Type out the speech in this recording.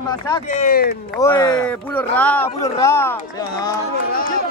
Masacren. Oye, puro ra, puro ra. ¿Sí o no?